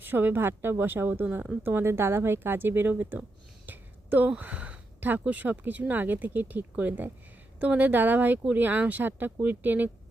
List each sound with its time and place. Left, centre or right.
0.0 s speech: right
3.7 s a sound: right
4.4 s speech: right